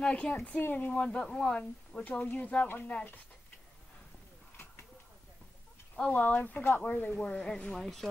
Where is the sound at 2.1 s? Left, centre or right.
Left.